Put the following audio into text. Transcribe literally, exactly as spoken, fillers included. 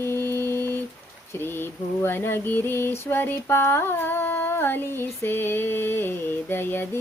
Shri ಭುವನಗಿರೀಶ್ವರಿ ಪಾಲಿಸೇ ದಯದಿ.